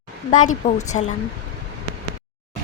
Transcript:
বাড়ি পৌঁছালাম।